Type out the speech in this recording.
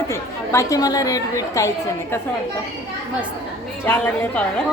ते बाकी मला रेट बीट काहीच नाही. कसं वाटतं? मस्त. या लागले ऑर्डर.